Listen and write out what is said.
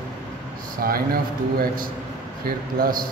Sin of 2x, फिर plus.